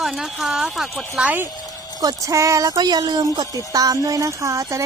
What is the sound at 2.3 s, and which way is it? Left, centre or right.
Speech, right.